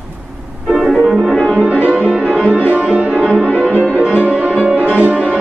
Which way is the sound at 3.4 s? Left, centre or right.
Right.